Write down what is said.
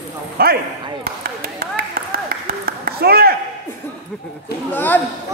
Hay. Xuống lên. Xuống lên.